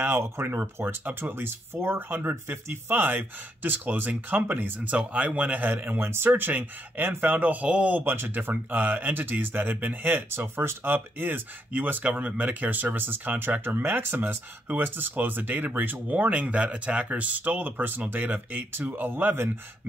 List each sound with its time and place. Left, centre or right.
0.2 s speech: right
8.0 s speech: right